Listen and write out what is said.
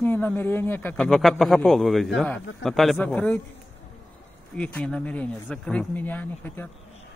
Намерения, как Адвокат Пахапол, вы говорите, да? Наталья Пахапол. Закрыть их намерения, закрыть меня они хотят.